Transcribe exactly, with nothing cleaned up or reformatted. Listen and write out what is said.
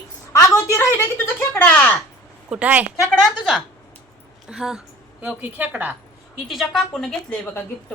अगं ती राहिलं की तुझा खेकडा. कुठं आहे? खेकडा तुझा. हा. हो की खेकडा ही तिच्या काकून घेतलंय बघा गिफ्ट.